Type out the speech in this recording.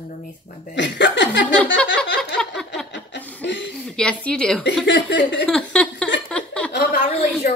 Underneath my bed. Yes, you do. I'm not really sure.